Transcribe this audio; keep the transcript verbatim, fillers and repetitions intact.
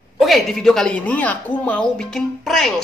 Oke, di video kali ini aku mau bikin prank.